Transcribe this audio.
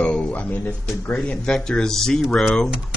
I mean, if the gradient vector is 0,